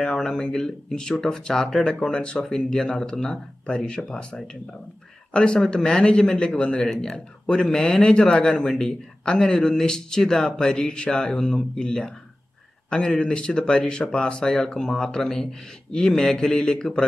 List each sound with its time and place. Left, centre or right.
0.0 s speech: centre